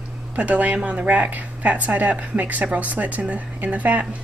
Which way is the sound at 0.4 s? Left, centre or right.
Right.